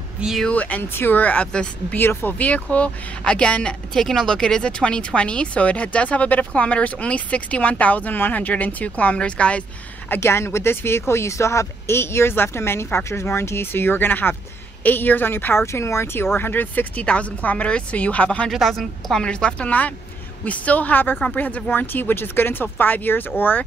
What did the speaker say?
View and tour of this beautiful vehicle. Again, taking a look, it is a 2020, so it does have a bit of kilometers, only 61,102 kilometers, guys. Again, with this vehicle, you still have 8 years left on manufacturer's warranty, so you're gonna have 8 years on your powertrain warranty or 160,000 kilometers, so you have 100,000 kilometers left on that. We still have our comprehensive warranty, which is good until 5 years or